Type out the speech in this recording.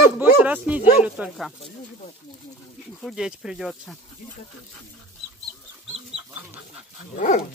Будет раз в неделю только. Худеть придется.